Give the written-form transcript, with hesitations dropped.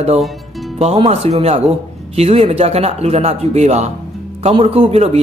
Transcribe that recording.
3 ဘဝဟောင်းမှဆွေမျိုးများကိုရည်စူးရမကြာခဏအလှူဒါနပြုပေးပါ။ကောင်းမှုတစ်ခုပြုလုပ်ပြီး